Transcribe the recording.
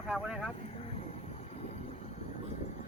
ข่าวเลยครับ